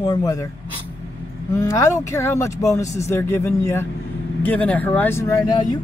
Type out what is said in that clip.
Warm weather. I don't care how much bonuses they're giving at Horizon right now. You